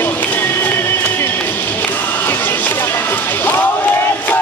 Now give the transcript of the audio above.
去年下半年还有。